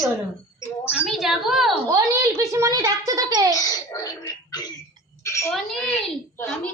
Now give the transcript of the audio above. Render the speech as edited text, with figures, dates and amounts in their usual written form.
আমি যাব। ও নীল, পিসিমণি ডাকছে তোকে। ও নীল, আমি।